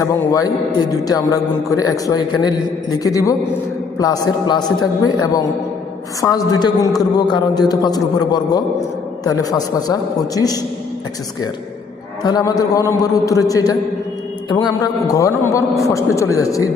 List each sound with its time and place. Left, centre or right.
0.0 s a man's voice: centre
6.2 s a man's voice: centre
12.2 s a man's voice: centre